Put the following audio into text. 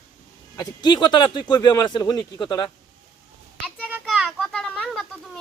আচ্ছা, কি কথাটা তুই কইবি আমার কাছে শুনি, কি কথাটা? আচ্ছা কাকা, কথাটা মানবা তো তুমি?